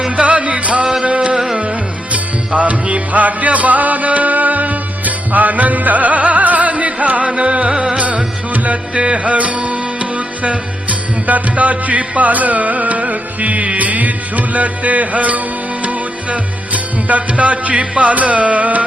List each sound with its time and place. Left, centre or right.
0.2 s music: right
2.1 s music: right
7.3 s music: right